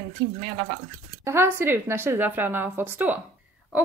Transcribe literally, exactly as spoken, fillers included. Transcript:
En timme i alla fall. Det här ser ut när chiafröna har fått stå.